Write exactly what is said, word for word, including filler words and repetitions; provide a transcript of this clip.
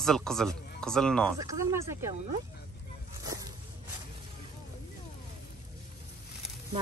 Qizil, qizil, qizil non. Qizil emas ekan uni.